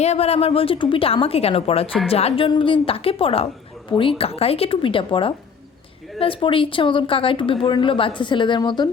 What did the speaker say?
আবার আমার বলছে টুপিটা আমাকে কেন পরাচ্ছ, যার জন্মদিন তাকে পরাও, পরি কাকাইকে টুপিটা পরাও। ব্যাস পরে ইচ্ছা মতন কাকাই টুপি পরে নিল বাচ্চা ছেলেদের মতন।